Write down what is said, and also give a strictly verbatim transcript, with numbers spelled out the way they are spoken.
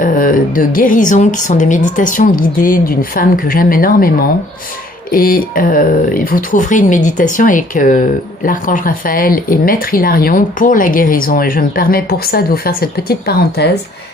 euh, de guérison qui sont des méditations guidées d'une femme que j'aime énormément. Et euh, vous trouverez une méditation avec euh, l'archange Raphaël et Maître Hilarion pour la guérison. Et je me permets pour ça de vous faire cette petite parenthèse.